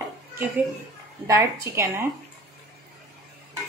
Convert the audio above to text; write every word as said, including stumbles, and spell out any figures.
क्योंकि diet chicken है।